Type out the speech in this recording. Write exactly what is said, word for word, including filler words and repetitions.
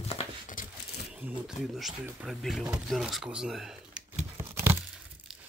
Вот видно, что ее пробили, вот дыра сквозная.